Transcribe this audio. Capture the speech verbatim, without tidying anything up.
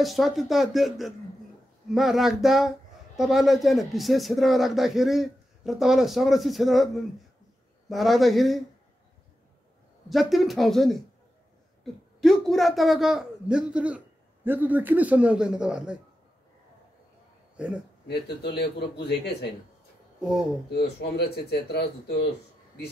स्वायत्तता मा राख्दा, तपाईँलाई चाहिँ विशेष क्षेत्रमा राख्दाखेरि र तपाईँलाई संरक्षित क्षेत्रमा राख्दाखेरि जति पनि ठाउँ छ नि, त्यो कुरा तपाईँको नेतृत्व नेतृत्वले किन सम्झाउँदैन तपाईँहरूलाई? होइन, नेतृत्वले यो कुरो बुझेकै छैन। हो, त्यो संरक्षित क्षेत्र त्यो।